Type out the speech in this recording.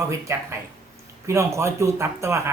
าวเพชรจัดให้ พี่น้องขอจุตับแต่ว่าหา